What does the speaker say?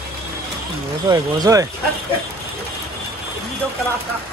Go zoi, go zoi.